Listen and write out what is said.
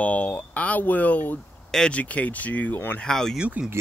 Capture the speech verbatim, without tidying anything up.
I will educate you on how you can get.